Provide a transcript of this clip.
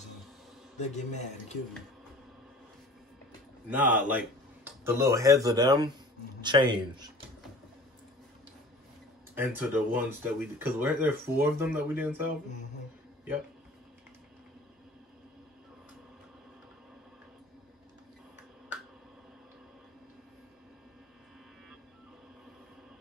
They get mad and kill you. Nah, like the little heads of them change into the ones that we, because weren't there four of them that we didn't salvage? Mm-hmm. Yep.